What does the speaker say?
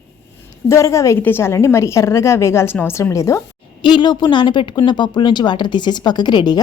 దోరగా వేగితే చాలండి, మరి ఎర్రగా వేగాల్సిన అవసరం లేదు. ఈలోపు నానబెట్టుకున్న పప్పులోంచి వాటర్ తీసేసి పక్కకి రెడీగా.